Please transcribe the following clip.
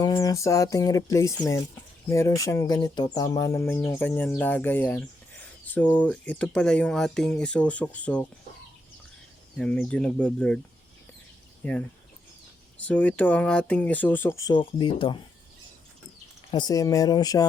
Yung sa ating replacement, meron siyang ganito, tama naman yung kanyang lagayan. So, ito pala yung ating isusuksok. Yan, medyo nagba-blurred. Yan. So, ito ang ating isusuksok dito. Kasi meron siyang